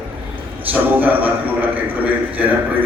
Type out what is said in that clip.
സമൂഹ മാധ്യമങ്ങളൊക്കെ ഇത്രമേൽ ജനപ്രീതി.